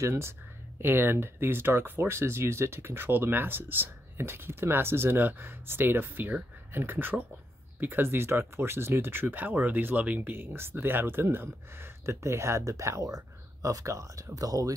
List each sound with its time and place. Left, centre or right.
0.0 s speech: right